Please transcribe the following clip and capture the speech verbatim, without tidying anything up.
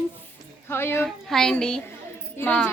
Hi. Hi అండి. మా.